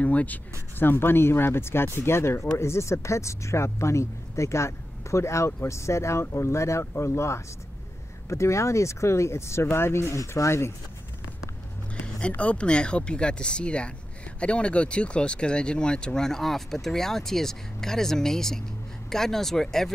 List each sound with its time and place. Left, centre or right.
0.0 s a sound: left
0.7 s speech: left
6.2 s speech: left
12.2 s speech: left; by 19.9 s centre